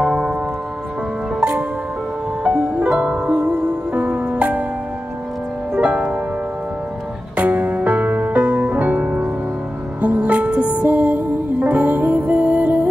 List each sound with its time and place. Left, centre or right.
0.0 s music: centre
1.4 s music: centre
2.8 s music: right
5.8 s music: right
7.3 s music: right